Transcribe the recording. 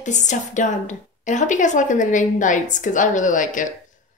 This stuff done. And I hope you guys like the name Nights, because I really like it.